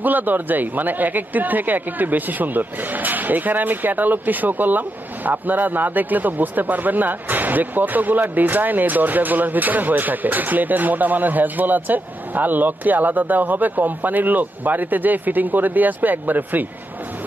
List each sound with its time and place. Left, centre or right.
0.0 s speech: right